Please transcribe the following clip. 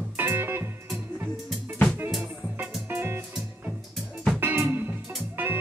(no speech)